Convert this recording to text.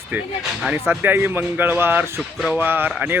असते आणि सध्या ही मंगळवार, शुक्रवार आणि